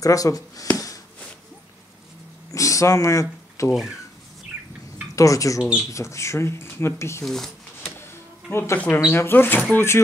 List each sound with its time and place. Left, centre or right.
0.0 s speech: left
2.5 s speech: left
5.1 s speech: left
5.6 s speech: centre
5.9 s speech: left
7.2 s speech: centre
8.5 s speech: left
8.7 s speech: centre